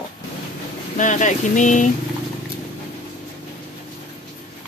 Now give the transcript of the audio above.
Nah, kayak gini.